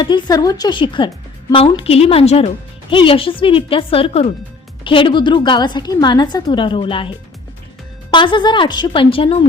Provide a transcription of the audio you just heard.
सर्वोच्च शिखर mount Kilimanjaro हे यशस्वीरित्या सर करून खेड बुद्रुक गावासाठी मानाचा तुरा रोवला आहे. 5895.